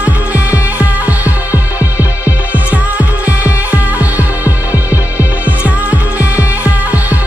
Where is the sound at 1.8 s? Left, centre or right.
Left.